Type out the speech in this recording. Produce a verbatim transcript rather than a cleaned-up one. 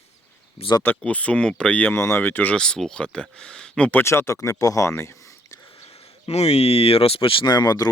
За таку суму приємно навіть уже слухати. Ну, початок непоганий. Ну і розпочнемо другий.